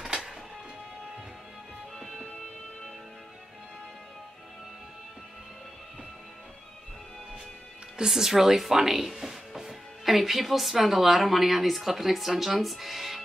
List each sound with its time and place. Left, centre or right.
2.0 s music: centre
8.1 s speech: centre